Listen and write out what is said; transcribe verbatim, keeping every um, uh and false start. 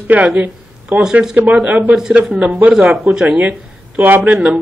पे आगे कॉन्स्टेंट्स के बाद अब सिर्फ नंबर्स आपको चाहिए, तो आपने नंबर।